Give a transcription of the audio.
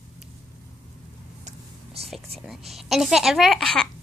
Just fixing that. And if it ever